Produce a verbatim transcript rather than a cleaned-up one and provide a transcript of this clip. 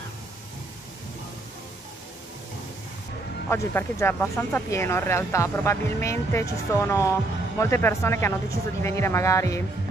Oggi il parcheggio è abbastanza pieno in realtà, probabilmente ci sono molte persone che hanno deciso di venire magari.